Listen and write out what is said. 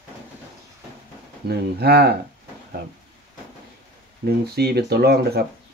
15 ครับ 14 เป็นตัวรองนะครับ